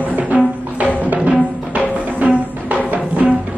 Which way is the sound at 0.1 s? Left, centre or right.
Right.